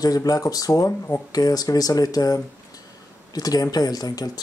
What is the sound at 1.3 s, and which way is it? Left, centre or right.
Speech, left.